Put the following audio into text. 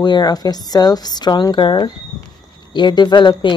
Aware of yourself, stronger. You're developing.